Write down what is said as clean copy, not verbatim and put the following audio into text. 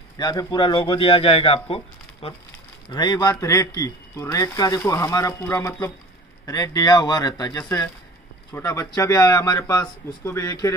यहाँ पे पूरा लोगो दिया जाएगा आपको। और रही बात रेट की, तो रेट का देखो हमारा पूरा मतलब रेट दिया हुआ रहता है। जैसे छोटा बच्चा भी आया हमारे पास, उसको भी एक ही।